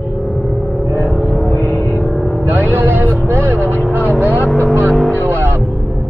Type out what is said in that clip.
And squeeze. Now you know why this morning when we kind of walked the first few laps.